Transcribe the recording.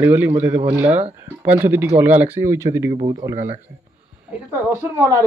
ଗଲି, ମତେ ଏତେ ଭଲ୍ ନାଇଁ ଲାଗଲା। ପାନ୍ ଛତି ଟିକେ ଅଲଗା ଲାଗ୍ସି, ଓଇ ଛତି ଟିକେ ବହୁତ ଅଲଗା ଲାଗ୍ସି। ଏଇଟା ତ ଅସୁର ମହଲା।